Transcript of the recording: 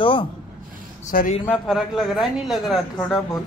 तो शरीर में फर्क लग रहा है, नहीं लग रहा थोड़ा बहुत?